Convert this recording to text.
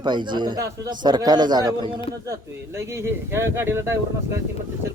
पाहिजे, सरकारला जागा पाहिजे. म्हणूनच जातोय लगे. ह्या गाडीला ड्रायव्हर नसला ती म्हणते चल.